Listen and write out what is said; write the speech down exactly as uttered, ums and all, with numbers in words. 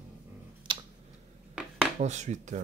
Ensuite,